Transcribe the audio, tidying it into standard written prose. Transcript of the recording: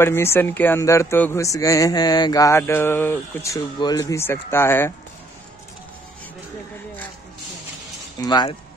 Permission के अंदर तो घुस गए हैं, गार्ड कुछ बोल भी सकता है। मार।